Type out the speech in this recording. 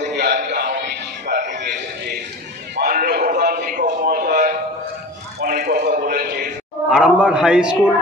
আজকে আনন্দিত শিক্ষা থেকে এসেছে। মাননীয় প্রধান শিক্ষক মহাশয় অনেক কথা বলেছে। Arambagh high school.